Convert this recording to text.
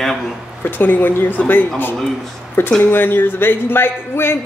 Gambling. For 21 years of age. I'm gonna lose. For 21 years of age, you might win.